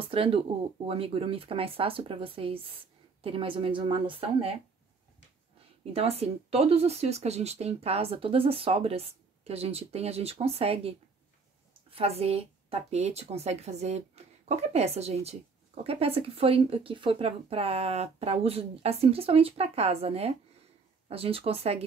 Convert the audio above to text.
Mostrando o amigurumi fica mais fácil pra vocês terem mais ou menos uma noção, né? Então, assim, todos os fios que a gente tem em casa, todas as sobras que a gente tem, a gente consegue fazer tapete, consegue fazer qualquer peça, gente. Qualquer peça que for pra uso, assim, principalmente pra casa, né? A gente consegue.